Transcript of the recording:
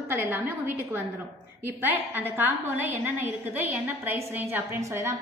பொருட்கள் எல்லாமே உங்கள் வீட்டுக்கு வந்துடும். இப்போ அந்த காம்போவில் என்னென்ன இருக்குது, என்ன ப்ரைஸ் ரேஞ்ச் அப்படின்னு சொல்லி தான்.